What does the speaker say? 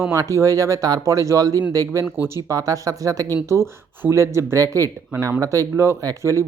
মাটি হয়ে যাবে, তারপরে জল দিন। দেখবেন কচি পাতার সাথে সাথে কিন্তু ফুলের যে ব্র্যাকেট, মানে আমরা তো এগুলো অ্যাকচুয়ালি।